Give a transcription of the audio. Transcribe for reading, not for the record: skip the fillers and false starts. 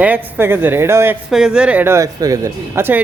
X প্যাকেজের, এটাও x প্যাকেজের, এটাও এক্স প্যাকেজের। আচ্ছা।